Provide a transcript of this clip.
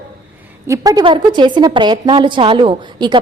ఇప్పటి వరకు చేసిన ప్రయత్నాలు చాలు. ఇక.